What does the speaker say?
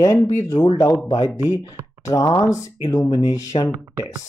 Can be ruled out by the transillumination test.